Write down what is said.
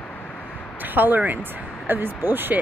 tolerant of his bullshit.